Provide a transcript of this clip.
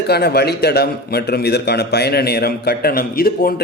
இதற்கான வழித்தடம் மற்றும் இதற்கான பயண நேரம், கட்டணம் இது போன்ற